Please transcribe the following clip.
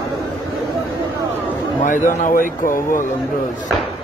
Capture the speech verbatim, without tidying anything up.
Майдон ҳавои Кобул имрӯз.